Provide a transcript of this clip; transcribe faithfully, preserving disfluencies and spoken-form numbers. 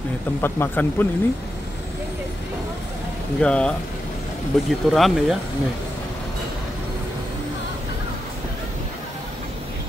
Nih, tempat makan pun ini nggak begitu rame ya. Nih.